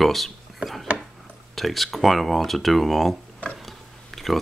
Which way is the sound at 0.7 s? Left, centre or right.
Centre.